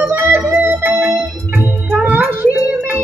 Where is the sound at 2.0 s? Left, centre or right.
Right.